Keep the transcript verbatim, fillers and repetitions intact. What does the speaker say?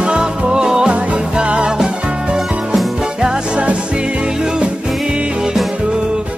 Ako ay ikaw. Kasa silungin.